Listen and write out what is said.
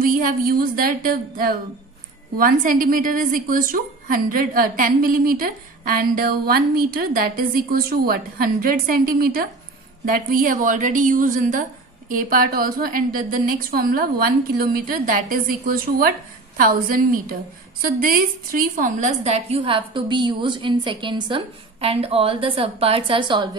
We have used that 1 centimeter is equals to 10 millimeter and 1 meter that is equals to what? 100 centimeter, that we have already used in the A part also. And the next formula, 1 kilometer, that is equals to what? 1000 meter. So these three formulas that you have to be used in second sum, and all the subparts are solved.